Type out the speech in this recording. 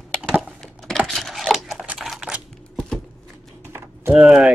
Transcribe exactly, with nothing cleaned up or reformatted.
Alright.